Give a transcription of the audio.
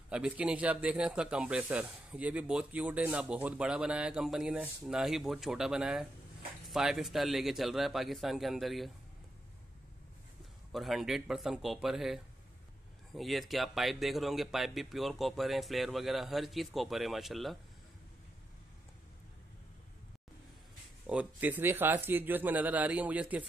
अब इसके नीचे आप देख रहे हैं इसका कंप्रेसर, ये भी बहुत क्यूट है, ना बहुत बड़ा बनाया है कंपनी ने, ना ही बहुत छोटा बनाया है। 5 स्टार लेके चल रहा है पाकिस्तान के अंदर ये, और 100% कॉपर है। ये इसके आप पाइप देख रहे होंगे, पाइप भी प्योर कॉपर है, फ्लेयर वगैरह हर चीज़ कॉपर है माशाल्लाह। और तीसरी ख़ास चीज़ जो इसमें नज़र आ रही है मुझे, इसके